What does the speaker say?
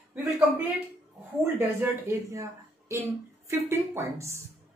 We will complete whole desert area in 15 points.